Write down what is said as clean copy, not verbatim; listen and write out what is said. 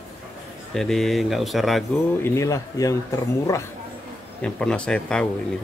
Jadi nggak usah ragu, inilah yang termurah yang pernah saya tahu ini.